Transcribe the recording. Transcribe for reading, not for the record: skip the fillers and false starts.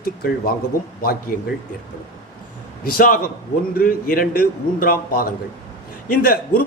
சொத்துக்கள் வாங்கவும் பாக்கியங்கள் ஏற்படும். விசாகம் 1, 2, 3ஆம் பாதங்கள். இந்த குரு